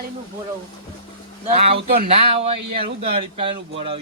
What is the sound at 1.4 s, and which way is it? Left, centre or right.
Speech, right.